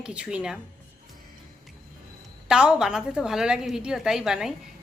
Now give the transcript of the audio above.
কিছুই না, তাও বানাতে তো ভালো লাগে ভিডিও, তাই বানাই।